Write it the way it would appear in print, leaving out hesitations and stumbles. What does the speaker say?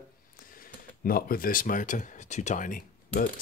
Not with this motor, too tiny. But